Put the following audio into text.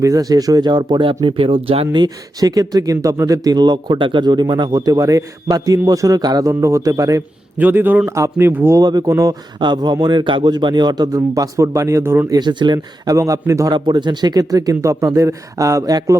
Visa শেষ হয়ে যাওয়ার পরে আপনি ফেরত যাননি, সেক্ষেত্রে কিন্তু আপনাদের 3 লক্ষ টাকা জরিমানা হতে পারে বা 3 বছরের কারাদণ্ড হতে পারে। যদি ধরুন আপনি ভুয়োভাবে কোনো ভ্রমণের কাগজ বানিয়ে, অর্থাৎ পাসপোর্ট বানিয়ে ধরুন এসেছিলেন এবং আপনি ধরা পড়েছেন, সেক্ষেত্রে কিন্তু আপনাদের 1 লক্ষ।